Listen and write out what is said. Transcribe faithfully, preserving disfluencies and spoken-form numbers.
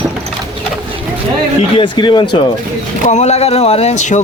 কি কি আইসক্রিম আনছো? কমলা, অরেঞ্জ।